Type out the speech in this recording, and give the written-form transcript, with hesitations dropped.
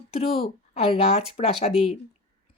আর রাজপ্রাসাদের।